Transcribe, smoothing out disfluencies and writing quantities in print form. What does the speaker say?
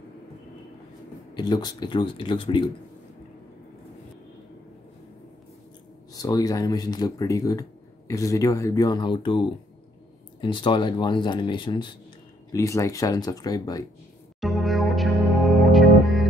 It looks pretty good. So these animations look pretty good. If this video helped you on how to install advanced animations, please like, share and subscribe. Bye.